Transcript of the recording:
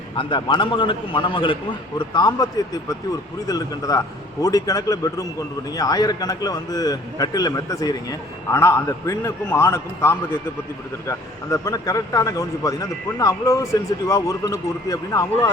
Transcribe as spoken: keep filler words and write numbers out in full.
அந்த மணமகனுக்கும் மணமகளுக்கும் ஒரு தாம்பத்தியத்தை பற்றி ஒரு புரிதல் இருக்கின்றதா? கோடிக்கணக்கில் பெட்ரூம் கொண்டு வரீங்க, ஆயிரக்கணக்கில் வந்து கட்டிலில் மெத்த செய்கிறீங்க. ஆனால் அந்த பெண்ணுக்கும் ஆணுக்கும் தாம்பத்தியத்தை பற்றி புரிதல் இருக்கா? அந்த பெண்ணை கரெக்டான கவனிச்சு பார்த்தீங்கன்னா அந்த பொண்ணு அவ்வளோ சென்சிட்டிவாக ஒருத்தனுக்கு ஒருத்தி அப்படின்னா அவ்வளோ.